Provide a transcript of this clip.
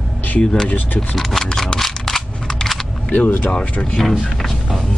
Cube, I just took some corners out. It was a dollar store cube.